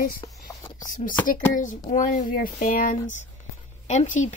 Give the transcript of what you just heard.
Some stickers, one of your fans, MTP.